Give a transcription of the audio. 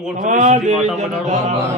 ખમા દેવી માતા.